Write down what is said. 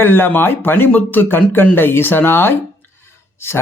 வெள்ளமாய் பனிமுத்து கண்கண்ட ஈசனாய்.